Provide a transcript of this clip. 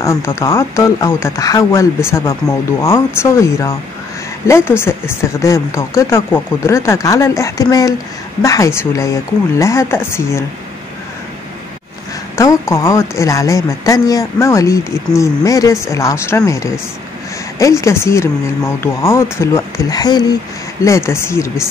أن تتعطل أو تتحول بسبب موضوعات صغيرة. لا تسئ استخدام طاقتك وقدرتك على الاحتمال بحيث لا يكون لها تأثير. توقعات العلامة الثانية مواليد 2 مارس 10 مارس. الكثير من الموضوعات في الوقت الحالي لا تسير.